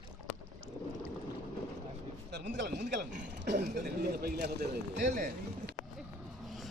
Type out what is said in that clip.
Sir ముందుకెళ్ళండి, ముందుకెళ్ళండి. లేదు.